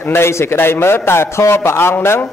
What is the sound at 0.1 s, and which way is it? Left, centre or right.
A man's voice, left.